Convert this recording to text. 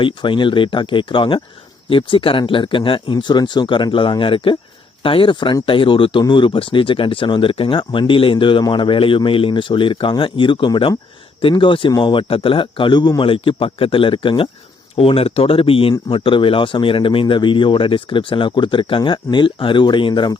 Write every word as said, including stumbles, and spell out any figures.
Final ரேட்டாக கேட்குறாங்க. FC கரண்ட்டில் இருக்குங்க. இன்சூரன்ஸும் கரண்ட்டில் தாங்க இருக்குது. Tyre, front tyre ஒரு தொண்ணூறு பர்சன்டேஜ் கண்டிஷன் வந்திருக்குங்க. வண்டியில் எந்த விதமான வேலையுமே இல்லைன்னு சொல்லியிருக்காங்க. இருக்கும் இடம் தென்காசி மாவட்டத்தில் கழுகுமலைக்கு பக்கத்தில் இருக்குங்க. ஓனர் தொடர்பு எண் மற்றும் விலாசம் இரண்டுமே இந்த வீடியோவோட டிஸ்கிரிப்ஷனில் கொடுத்துருக்காங்க. நெல் அறுவடை இயந்திரம்.